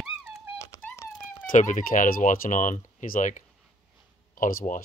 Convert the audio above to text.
Toby the cat is watching on. He's like, I'll just watch.